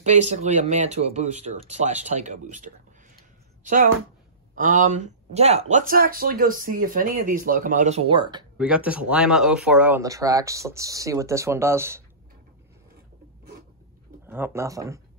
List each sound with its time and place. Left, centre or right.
0.0 s speech: right
8.5 s speech: centre
14.2 s speech: centre